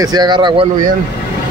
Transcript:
Sí agarra vuelo bien.